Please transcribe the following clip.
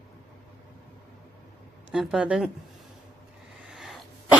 അപ്പോൾ അത്.